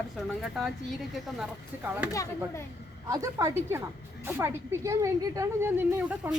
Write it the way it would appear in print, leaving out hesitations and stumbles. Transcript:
കേട്ടോ. ആ ചീരയ്ക്കൊക്കെ നിറച്ച് കള പിടിച്ച് അത് പഠിക്കണം. അത് പഠിപ്പിക്കാൻ വേണ്ടിയിട്ടാണ് ഞാൻ നിന്നെ ഇവിടെ കൊണ്ട്.